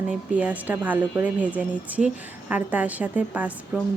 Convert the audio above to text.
পেঁয়াজটা ভালো করে ভেজে নিচ্ছি, আর তার সাথে পাঁচফোড়ন।